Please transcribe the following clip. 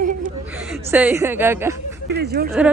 सही है काका।